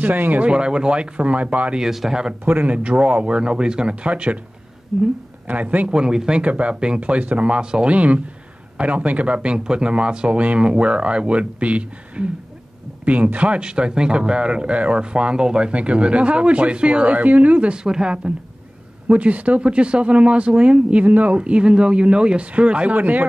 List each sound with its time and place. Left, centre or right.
0.0 s speech: right
0.5 s speech: centre
1.8 s speech: centre
2.4 s speech: right
2.7 s speech: right
4.9 s a woman's voice: centre
5.5 s speech: right
5.9 s speech: centre
7.0 s speech: right
19.0 s speech: right
21.4 s speech: right
22.9 s speech: right